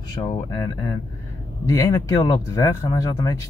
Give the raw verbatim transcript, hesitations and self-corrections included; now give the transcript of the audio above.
Of zo. En, en die ene kerel loopt weg en hij zat een beetje.